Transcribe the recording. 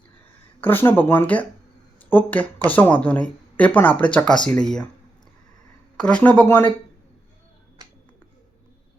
કૃષ્ણ ભગવાન કે ઓકે, કશો વાંધો નહીં, એ પણ આપણે ચકાસી લઈએ. કૃષ્ણ ભગવાને.